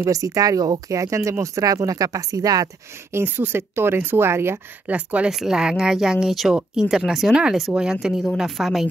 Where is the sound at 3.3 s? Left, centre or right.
Right.